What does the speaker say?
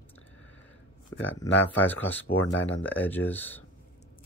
We got 9 5s across the board, 9 on the edges.